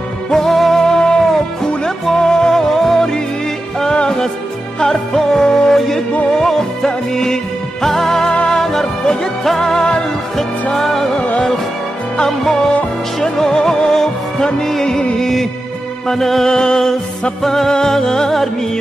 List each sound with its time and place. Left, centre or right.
0.3 s music: centre
1.3 s music: centre
2.1 s music: left
4.8 s music: centre
9.0 s music: left
9.4 s music: centre
13.2 s music: left
16.4 s music: left
17.4 s music: centre